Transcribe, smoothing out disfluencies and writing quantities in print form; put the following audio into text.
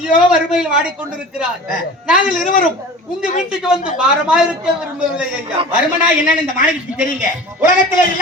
ஐயோ, வறுமையில் வாடிக்கொண்டிருக்கிறார். நாங்கள் இருவரும் உங்க வீட்டுக்கு வந்து பாரமா இருக்க விரும்பவில்லை ஐயா. வருமனா என்னன்னு இந்த மாணவிக்கு தெரியுங்க. உலகத்துல.